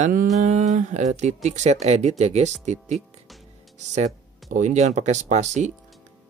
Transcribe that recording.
Titik set edit ya guys, titik set. Oh, ini jangan pakai spasi.